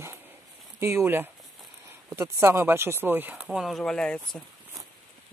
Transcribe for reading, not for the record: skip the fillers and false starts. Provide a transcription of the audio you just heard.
Июля. Вот этот самый большой слой. Вон уже валяется.